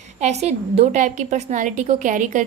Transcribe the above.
ऐसे दो टाइप की पर्सनालिटी को कैरी।